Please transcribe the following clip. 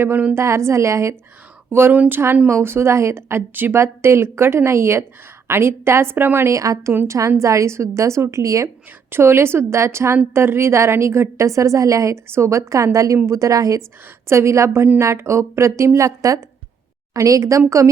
बनवून तयार झाले आहेत. वरून छान मौसूद आहेत, अजिबात तेलकट नाही आहेत आणि त्याचप्रमाणे आतून छान जाळीसुद्धा सुटली आहे. छोलेसुद्धा छान तर्रीदार आणि घट्टसर झाले आहेत. सोबत कांदा लिंबू तर आहेच. चवीला भन्नाट अप्रतिम लागतात आणि एकदम कमी.